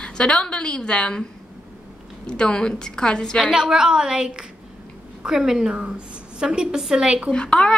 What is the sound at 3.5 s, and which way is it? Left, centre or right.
A woman's voice, centre.